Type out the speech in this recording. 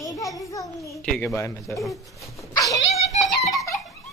इधर ही सोऊंगी। ठीक है, बाय, मैं जा रहा हूँ।